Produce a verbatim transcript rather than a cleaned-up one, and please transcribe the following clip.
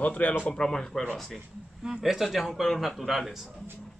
Nosotros ya lo compramos el cuero así. Estos ya son cueros naturales.